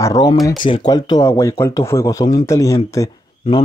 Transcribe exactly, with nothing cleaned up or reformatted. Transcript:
Arome. Si el cuarto agua y el cuarto fuego son inteligentes, no.